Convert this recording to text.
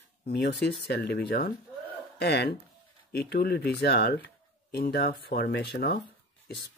Meiosis cell division, and it will result in the formation of